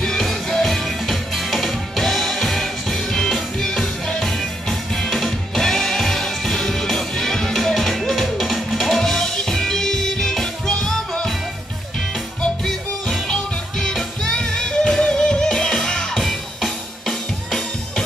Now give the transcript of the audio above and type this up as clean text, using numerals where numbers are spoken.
Music. Dance to the music. Dance to the music. All you need is a drummer for people who only need a beat.